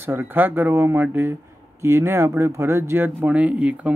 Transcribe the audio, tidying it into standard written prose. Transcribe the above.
સરખા કરવા માટે કેને આપણે ફરજિયાતપણે એકમ.